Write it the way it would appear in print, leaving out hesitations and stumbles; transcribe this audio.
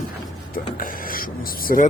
Так, що у нас всередині?